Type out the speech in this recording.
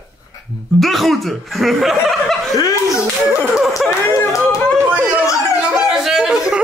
De groeten!